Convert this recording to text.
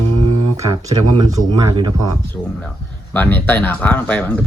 ครับ แสดงว่ามันสูงมากเลยนะพ่อ สูงแล้วบ้านนี้ใต้หน้าผาลงไปมันก็